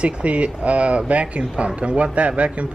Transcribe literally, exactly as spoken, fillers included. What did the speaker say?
Basically a vacuum pump, and what that vacuum